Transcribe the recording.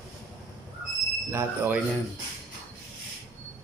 Lahat okay na yan.